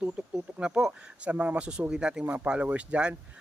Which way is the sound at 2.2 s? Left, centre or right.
Right.